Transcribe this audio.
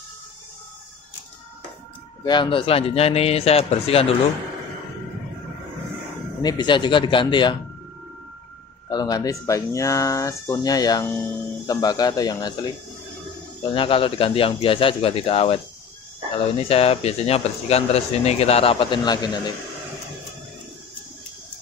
Oke, untuk selanjutnya ini saya bersihkan dulu. Ini bisa juga diganti ya. Kalau ganti sebaiknya skunnya yang tembaga atau yang asli. Soalnya kalau diganti yang biasa juga tidak awet. Kalau ini saya biasanya bersihkan, terus ini kita rapetin lagi nanti.